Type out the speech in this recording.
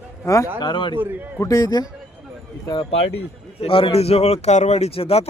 हा? कारवाडी. कुठे येते? इथं पारडी. पारडी जवळ कारवाडीचे. दात.